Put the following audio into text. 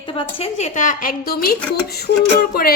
দেখতে পাচ্ছেন যে এটা একদমই খুব সুন্দর করে।